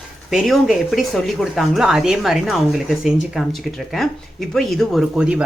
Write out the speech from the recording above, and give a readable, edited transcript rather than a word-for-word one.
பெரியவங்க எப்படி சொல்லி கொடுத்தாங்களோ அதே மாதிரி நான் அவங்களுக்கு செஞ்சு காமிச்சிக்கிட்டு இருக்கேன். இப்போ இது ஒரு கொதி.